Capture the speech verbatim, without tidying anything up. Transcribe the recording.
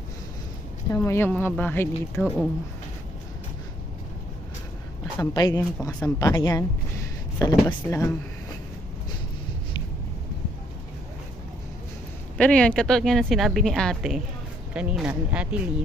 Tama yung mga bahay dito, oh. Kasampay din, pang-sampayan. Sa labas lang. Pero yun, katulad nga ng sinabi ni ate kanina, ni Ate Lee.